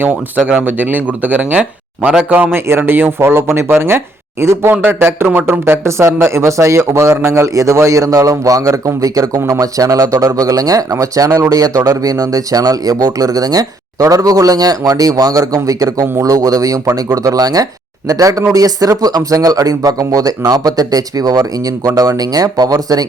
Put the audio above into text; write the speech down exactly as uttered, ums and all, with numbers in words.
Instagram பேஜ்லையும் கொடுத்துக்கிறேங்க. மறக்காம இரண்டையும் follow பண்ணி பாருங்க. இது போன்ற டிராக்டர் மற்றும் டிராக்டர் சார்ந்த விவசாய உபகரணங்கள் எதுவாக இருந்தாலும் வாங்கறக்கும் விற்கிறக்கும் நம்ம சேனலை தொடர்பு கொள்ளுங்க. நம்ம சேனலுடைய தொடர்பு எண் வந்து சேனல் எபோட்டில் இருக்குதுங்க. தொடர்பு கொள்ளுங்க. வண்டி வாங்கறக்கும் விற்கிறக்கும் முழு உதவியும் பண்ணி கொடுத்துடலாங்க. இந்த டிராக்டருடைய சிறப்பு அம்சங்கள் அப்படின்னு பார்க்கும்போது நாற்பத்தெட்டு HP power engine கொண்ட வண்டிங்க. Power steering.